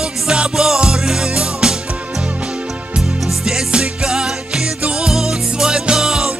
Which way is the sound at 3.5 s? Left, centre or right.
Centre.